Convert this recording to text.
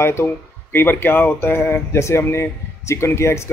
तो कई बार क्या होता है, जैसे हमने चिकन के एग्स।